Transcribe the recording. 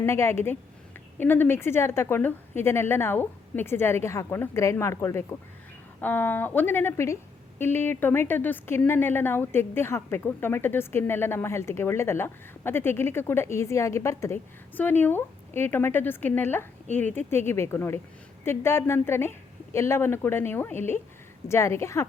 ತಣ್ಣಗೆ ಆಗಿದೆ. ಇನ್ನೊಂದು ಮಿಕ್ಸಿ ಜಾರ್ ತಗೊಂಡು ಇದನ್ನೆಲ್ಲ ನಾವು ಮಿಕ್ಸಿ ಜಾರಿಗೆ ಹಾಕ್ಕೊಂಡು ಗ್ರೈಂಡ್ ಮಾಡ್ಕೊಳ್ಬೇಕು. ಒಂದು ನೆನಪಿಡಿ, ಇಲ್ಲಿ ಟೊಮೆಟೊದು ಸ್ಕಿನ್ನನ್ನೆಲ್ಲ ನಾವು ತೆಗೆದೇ ಹಾಕಬೇಕು. ಟೊಮೆಟೊದು ಸ್ಕಿನ್ನೆಲ್ಲ ನಮ್ಮ ಹೆಲ್ತಿಗೆ ಒಳ್ಳೆಯದಲ್ಲ, ಮತ್ತು ತೆಗಿಲಿಕ್ಕೆ ಕೂಡ ಈಸಿಯಾಗಿ ಬರ್ತದೆ. ಸೊ ನೀವು ಈ ಟೊಮೆಟೊದು ಸ್ಕಿನ್ನೆಲ್ಲ ಈ ರೀತಿ ತೆಗಿಬೇಕು ನೋಡಿ. ತೆಗೆದಾದ ನಂತರನೇ ಎಲ್ಲವನ್ನು ಕೂಡ ನೀವು ಇಲ್ಲಿ ಜಾರಿಗೆ.